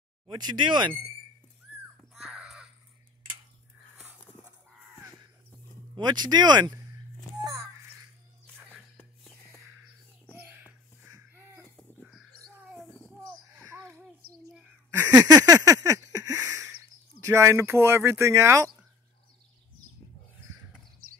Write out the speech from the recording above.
What you doing? What you doing? Trying to pull everything out?